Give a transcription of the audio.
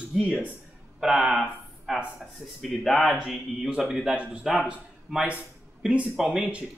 Guias para acessibilidade e usabilidade dos dados, mas principalmente.